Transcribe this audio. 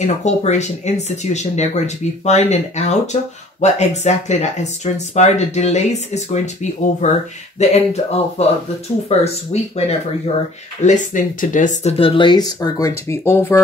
In a corporation institution, they're going to be finding out what exactly that has transpired. The delays is going to be over the end of the first week. Whenever you're listening to this, the delays are going to be over.